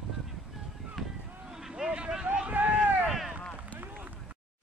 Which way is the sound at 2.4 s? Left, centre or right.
Right.